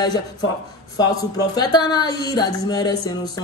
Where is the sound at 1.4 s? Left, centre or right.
Centre.